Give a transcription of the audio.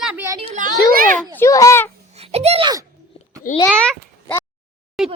શું હે? શું હે? ઇધર લા. લે.